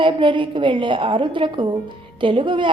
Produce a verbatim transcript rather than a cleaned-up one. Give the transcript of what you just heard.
లైబ్రరీకి వెళ్ళే ఆరుద్రకు తెలుగు.